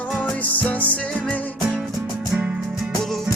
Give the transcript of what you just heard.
Oysa sevmek. Bulup.